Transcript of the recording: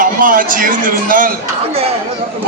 அம்மா ஆட்சி இருந்திருந்தால்.